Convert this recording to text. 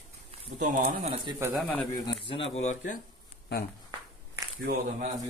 Bu tomoni mana tepadan, mana bu yerdan zina bo'lar ekan. Mana bu yoqda, mana bu.